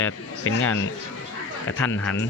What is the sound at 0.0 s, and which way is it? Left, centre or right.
Speech, left.